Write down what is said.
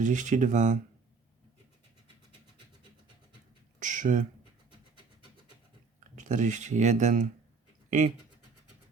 42, 3, 41 i